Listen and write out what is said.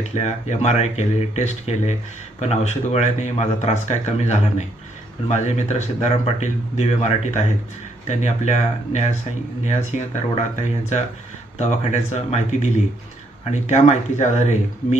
घेतल्या, MRI केले, test केले, पण औषध गोळ्याने माझा त्रास काय कमी झाला नाही. पण माझे मित्र सिद्धाराम पाटील दिव्य मराठीत आहेत, त्यांनी आपल्या नेहासिंह तरोडा यांच्या दवाखान्याचं माहिती दिली आणि त्या माहितीच्या आधारे मी.